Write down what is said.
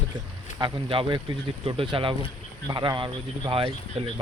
এখন যাবো একটু, যদি টোটো চালাবো, ভাড়া মারবো, যদি ভাই তাহলে।